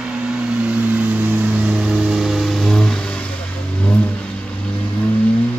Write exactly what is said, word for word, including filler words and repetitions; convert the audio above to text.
(no speech)